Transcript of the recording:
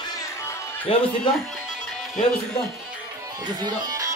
بیا بوسی بدم، بیا بوسی بدم، بوسی بدم.